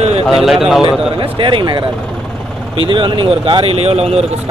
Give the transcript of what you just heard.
அது லைட்டாக நகர்றது. ஸ்டேரிங் நகராது. இப்போ இதுவே வந்து நீங்கள் ஒரு காரிலேயோ இல்லை வந்து ஒரு